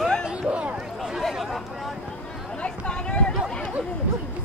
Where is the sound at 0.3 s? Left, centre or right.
Right.